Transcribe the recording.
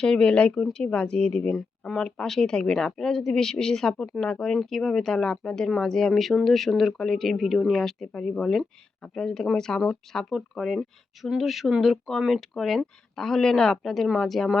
Bell আইকনটি বাজিয়ে দিবেন, আমার পাশেই থাকবেন। আপনারা যদি বেশি বেশি সাপোর্ট না করেন কিভাবে তাহলে আপনাদের মাঝে আমি সুন্দর সুন্দর কোয়ালিটির ভিডিও নিয়ে আসতে পারি বলেন? আপনারা যদি আমায় সাপোর্ট করেন, সুন্দর সুন্দর কমেন্ট করেন, তাহলে না আপনাদের মাঝে আমার।